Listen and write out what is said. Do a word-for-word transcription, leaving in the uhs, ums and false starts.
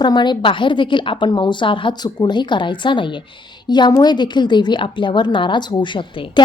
प्रमाणे बाहेर देखील आपण मांसाहार हा चुकूनही करायचा नाहीये. यामुळे देखील देवी आपल्यावर नाराज होऊ शकते.